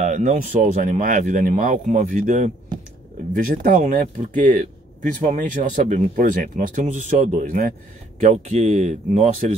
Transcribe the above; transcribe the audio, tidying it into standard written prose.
Não só os animais, a vida animal, como a vida vegetal, né? Porque principalmente nós sabemos, por exemplo, nós temos o CO2, né? Que é o que nós seres